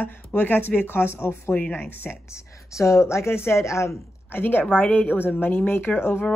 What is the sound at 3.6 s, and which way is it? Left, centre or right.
Speech, left.